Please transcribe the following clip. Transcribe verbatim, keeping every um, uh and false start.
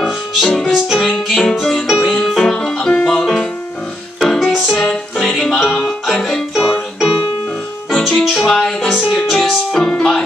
She was drinking plain rain from a mug. And he said, "Lady ma'am, I beg pardon, would you try this here juice from my